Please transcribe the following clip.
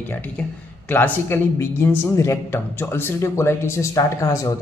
क्या, ठीक है। Classically begins in rectum, जो अल्सरेटिव कोलाइटिस से स्टार्ट कहाँ से होता है?